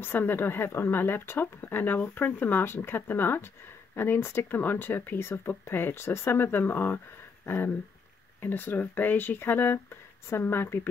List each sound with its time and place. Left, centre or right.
0.0 s speech: left